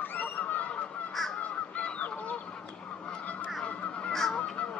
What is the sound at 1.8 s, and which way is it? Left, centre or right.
Goose, left.